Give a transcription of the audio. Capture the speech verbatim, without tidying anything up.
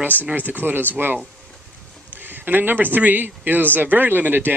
Us in North Dakota as well. And then number three is a very limited damage.